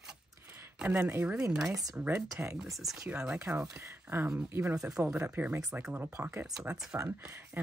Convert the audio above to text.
And then a really nice red tag. This is cute. I like how even with it folded up here, it makes like a little pocket. So that's fun. And